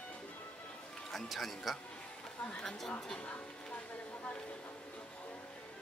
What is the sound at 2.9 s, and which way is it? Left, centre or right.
Speech, centre.